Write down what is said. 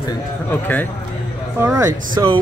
Okay. All right. So